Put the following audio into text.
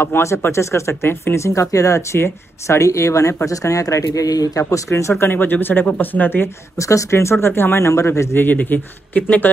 आप वहाँ से परचेस कर सकते हैं। फिनिशिंग काफ़ी ज़्यादा अच्छी है, साड़ी A1 है। परचेस करने का क्राइटेरिया यही है कि आपको स्क्रीनशॉट करने के बाद जो भी साड़ी आपको पसंद आती है उसका स्क्रीनशॉट करके हमारे नंबर पर भेज दीजिए। ये देखिए कितने कलर।